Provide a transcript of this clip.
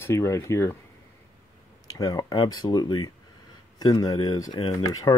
See right here how absolutely thin that is, and there's hardly